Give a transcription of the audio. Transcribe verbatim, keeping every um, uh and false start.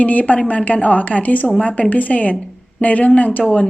นี้ปริมาณการออกอากาศที่สูงมากเป็นพิเศษ ในเรื่องนางโจร